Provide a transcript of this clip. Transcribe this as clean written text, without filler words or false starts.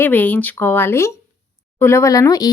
వేయించుకోవాలి. ఉలవలను ఈ